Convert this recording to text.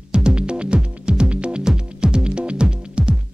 (no speech)